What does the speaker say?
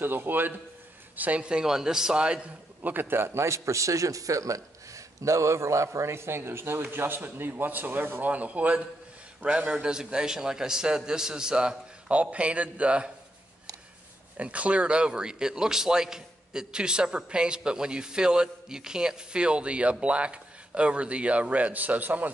To the hood. Same thing on this side. Look at that. Nice precision fitment. No overlap or anything. There's no adjustment need whatsoever on the hood. Ram Air designation, like I said, this is all painted and cleared over. It looks like two separate paints, but when you feel it, you can't feel the black over the red. So someone